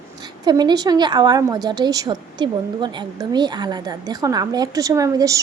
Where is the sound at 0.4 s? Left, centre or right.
Centre.